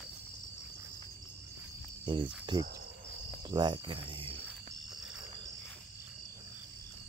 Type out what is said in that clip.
It is pitch black out here.